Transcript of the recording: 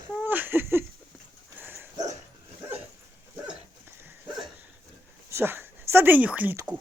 Все, сади їх в клітку.